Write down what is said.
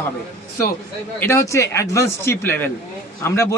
হবে। সো এটা হচ্ছে advance chip level. আমরা।